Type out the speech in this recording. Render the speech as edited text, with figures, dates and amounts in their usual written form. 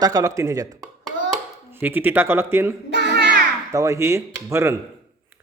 टाकावं लागते ह्याच्यात? हे किती टाकावं लागते? तेव्हा हे भरण.